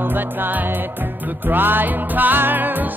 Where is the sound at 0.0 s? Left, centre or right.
Right.